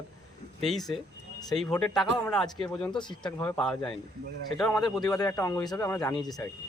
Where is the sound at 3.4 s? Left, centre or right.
Centre.